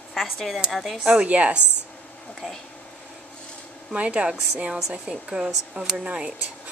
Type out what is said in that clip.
Faster than others? Oh, yes. Okay. My dog's nails, I think, grow overnight.